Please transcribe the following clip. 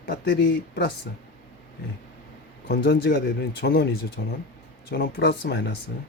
배터리 플러스, 예, 건전지가 되는 전원이죠. 전원 플러스 마이너스.